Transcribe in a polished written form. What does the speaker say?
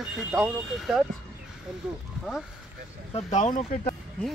Down होके touch and go. हाँ, सब डाउन होके टच।